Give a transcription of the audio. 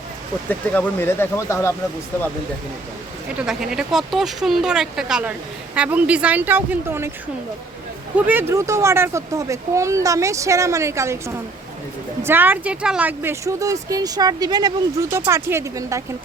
প্রত্যেকটা কাপড় মেলে দেখাবো, তাহলে আপনারা বুঝতে পারবেন। দেখেন এটা। এটা দেখেন, এটা কত সুন্দর একটা কালার এবং ডিজাইনটাও কিন্তু অনেক সুন্দর। খুবই দ্রুত অর্ডার করতে হবে, কম দামে সেরা মানের কালেকশন। এই যে দেখেন। যার যেটা লাগবে শুধু স্ক্রিনশট দিবেন এবং দ্রুত পাঠিয়ে দিবেন। দেখেন।